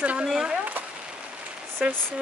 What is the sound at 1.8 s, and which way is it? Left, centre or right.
Speech, centre.